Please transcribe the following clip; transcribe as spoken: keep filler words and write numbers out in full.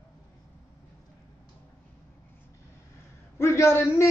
We've got a